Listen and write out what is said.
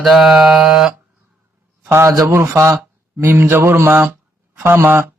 দা। ফা জবর ফা, মিম জবর মা, ফামা।